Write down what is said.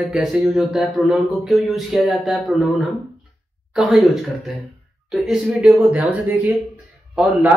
कैसे यूज होता है, प्रोनाउन को क्यों यूज किया जाता है, प्रोनाउन हम कहाँ यूज करते हैं। तो इस वीडियो को ध्यान से देखिए और।